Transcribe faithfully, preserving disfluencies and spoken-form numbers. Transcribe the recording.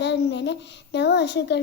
ಅದಾದಮೇಲೆ ನಾವು ಹಸುಗಳು.